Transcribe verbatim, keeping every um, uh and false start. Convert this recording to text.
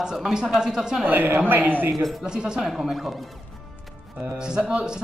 Ma mi sa che la situazione è Eh, come... amazing. La situazione è come C O D. Eh. Se, se, se